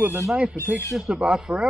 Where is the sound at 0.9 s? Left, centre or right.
Centre.